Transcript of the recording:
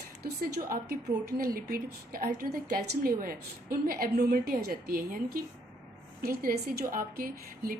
तो उससे जो आपकी प्रोटीन या लिपिड या alter the calcium level है उनमें एबनॉर्मलिटी आ जाती है, यानी कि एक तरह से जो आपके।